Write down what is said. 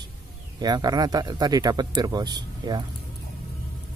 Ya, karena tadi dapat petir bos ya.